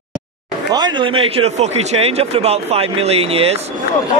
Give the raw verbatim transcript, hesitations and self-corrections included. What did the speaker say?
Finally making a fucking change after about five million years.